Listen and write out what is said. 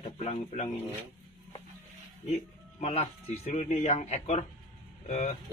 Ada pelangi-pelanginya. Ini malah justru ini yang ekor.